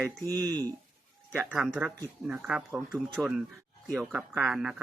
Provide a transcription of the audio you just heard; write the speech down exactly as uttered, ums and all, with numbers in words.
ที่ จะทำธุรกิจนะครับของชุมชนเกี่ยวกับการนะครับ